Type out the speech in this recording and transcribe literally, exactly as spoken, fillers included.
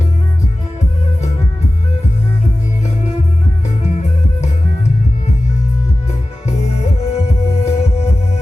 (no speech)